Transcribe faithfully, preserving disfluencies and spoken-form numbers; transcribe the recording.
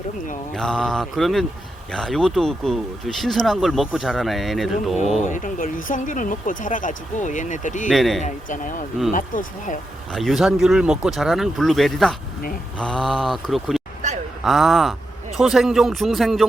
그럼요. 야, 그러면 야, 요것도 그 좀 신선한 걸 먹고 자라네, 얘네들도. 그럼요. 이런 걸 유산균을 먹고 자라가지고 얘네들이 네네. 그냥 있잖아요. 음. 맛도 좋아요. 아, 유산균을 먹고 자라는 블루베리다. 네. 아, 그렇군요. 따요. 이렇게. 아, 초생종, 중생종.